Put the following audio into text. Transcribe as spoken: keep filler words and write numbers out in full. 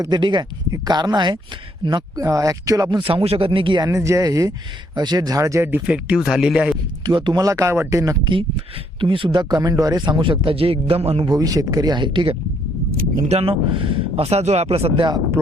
शकते. ठीक आहे, हे कारण आहे नक ॲक्च्युअल आपण सांगू शकत नाही की याने जे आहे हे असे झाड जे आहे डिफेक्टिव्ह झालेले आहे किंवा तुम्हाला काय वाटते नक्की तुम्ही सुद्धा कमेंटद्वारे सांगू शकता, जे एकदम अनुभवी शेतकरी आहे. ठीक आहे मित्रांनो, असा जो आपला सध्या.